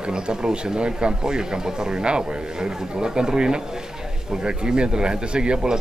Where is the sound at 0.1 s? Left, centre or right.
Right.